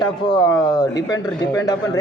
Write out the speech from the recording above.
Depend upon.